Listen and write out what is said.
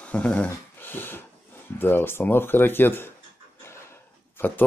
Да, установка ракет. Потом.